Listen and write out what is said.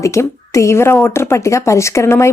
തീവ്ര വോട്ടർ പട്ടിക പരിഷ്കരണവുമായി.